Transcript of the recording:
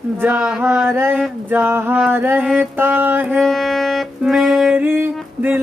जहाँ रहता है मेरी दिल।